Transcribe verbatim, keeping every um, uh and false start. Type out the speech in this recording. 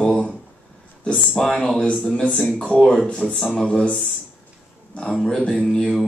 The spinal is the missing cord for some of us. I'm ribbing you.